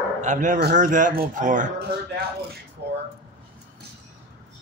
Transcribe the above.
I've never heard that before. I never heard that one before.